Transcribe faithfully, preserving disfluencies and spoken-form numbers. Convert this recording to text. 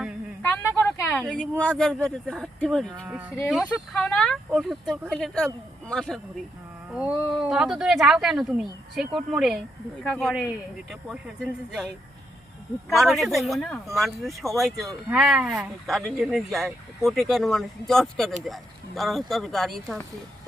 কান্না করো কেন? এই যে মাজার পেটে হাঁটতে পারি। ইস রে, ওষুধ খাও না? ওষুধ তো খাইলে তা মাথা ঘুরে। ও, তো অত দূরে যাও কেন তুমি সেই কোর্ট মোড়ে? ভিক্ষা করে। দুটা পয়সার জন্য যাই। ভিক্ষা করে বললো না? মানুষ সবাই তো। হ্যাঁ হ্যাঁ, তাদের জন্য যায়। কোর্টে কেন মানুষ জজ কেন যায়? তারা তার গাড়ি থাকে।